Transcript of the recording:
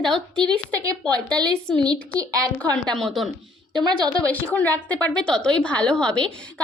দাও 30 থেকে 45 মিনিট কি 1 ঘন্টা মতন। তোমরা যত বেশিক্ষণ রাখতে পারবে ততই ভালো হবে।